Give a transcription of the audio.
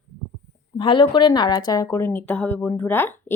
ভালো করে নাড়াচাড়া করে নিতে হবে বন্ধুরা।